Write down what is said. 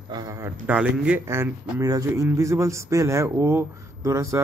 डालेंगे। एंड मेरा जो इनविजिबल स्पेल है वो थोड़ा सा।